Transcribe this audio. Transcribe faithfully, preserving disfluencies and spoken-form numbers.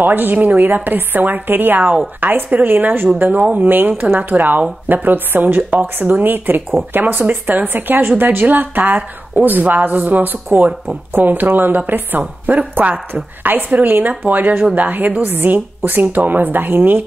Pode diminuir a pressão arterial. A espirulina ajuda no aumento natural da produção de óxido nítrico, que é uma substância que ajuda a dilatar os vasos do nosso corpo, controlando a pressão. Número quatro. A espirulina pode ajudar a reduzir os sintomas da rinite.